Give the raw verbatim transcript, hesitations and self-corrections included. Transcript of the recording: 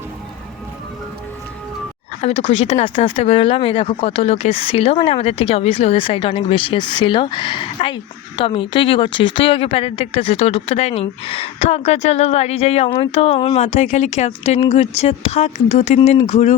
আমি তো খুশিতে নাচতে নাচতে বেরোলাম। এই দেখো কত লোক এসেছিলো, মানে আমাদের থেকে অবভিয়াসলি ওদের সাইডে অনেক বেশি এসেছিলো। এই টমি, তুই কী করছিস? তুই ওকে প্যারেড দেখতেছিস? তোকে ঢুকতে দেয়নি? থাকা, চলো বাড়ি যাই। আমি তো আমার মাথায় খালি ক্যাপ্টেন ঘুরছে। থাক, দু তিন দিন ঘুরুক।